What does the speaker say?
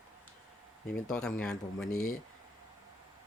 นี่เป็นโต๊ะทำงานผมวันนี้